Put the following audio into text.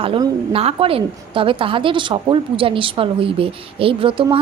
পালন না করেন, তবে তাহাদের সকল পূজা নিষ্ফল হইবে। এই ব্রত।